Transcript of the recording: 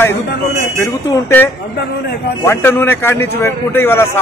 పెరుగుతూ ఉంటే వంట నూనె కాడి నుంచి పెట్టుకుంటే ఇవాళ.